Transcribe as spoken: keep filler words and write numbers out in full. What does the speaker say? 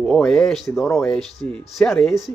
oeste, noroeste cearense.